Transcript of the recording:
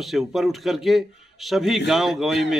से ऊपर उठ करके सभी गांव गंवई में।